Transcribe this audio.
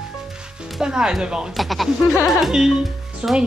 但他还是会帮我剪。所以。